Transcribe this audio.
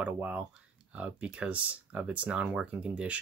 A while because of its non-working condition.